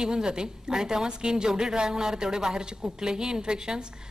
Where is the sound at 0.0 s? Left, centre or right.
Right.